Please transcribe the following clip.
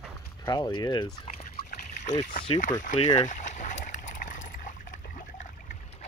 Probably is. It's super clear.